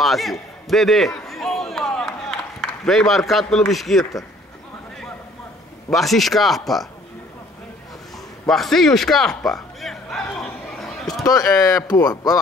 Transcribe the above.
Lázio. Dedê. Bem marcado pelo Mesquita. Marcinho Scarpa. Marcinho Scarpa. Pô, vai lá.